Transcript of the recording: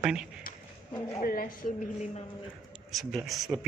Apa ini? Jam 11 lebih 5 menit. 11 lebih.